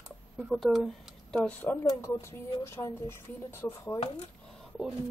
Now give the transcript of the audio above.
Über das Online-Codes-Video scheinen sich viele zu freuen. Und